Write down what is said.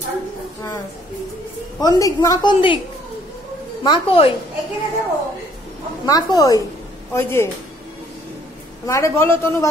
হ্যাঁ, কোন দিক মা, কোন দিক মা কই, মা কই? ওই যে মারে বলো তনু।